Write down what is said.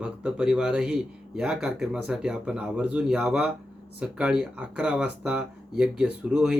भक्त परिवारही या कार्यक्रमासाठी आपण आवर्जून यावा. सकाळी 11 वाजता यज्ञ सुरू होईल.